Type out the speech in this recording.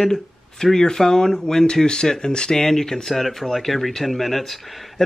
Through your phone when to sit and stand. You can set it for like every 10 minutes. It